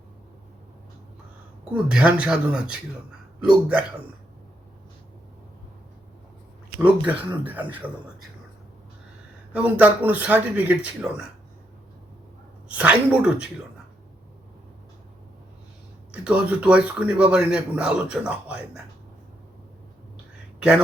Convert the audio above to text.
কোনো ধ্যান সাধনা ছিল না, লোক দেখানোর ধ্যান সাধনা ছিল না, এবং তার কোনো সার্টিফিকেট ছিল না, সাইনবোর্ডও ছিল না। কিন্তু হযরত ওয়াইস করনী বাবার নিয়ে কোনো আলোচনা হয় না। কেন?